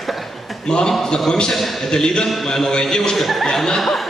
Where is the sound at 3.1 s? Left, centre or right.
Centre.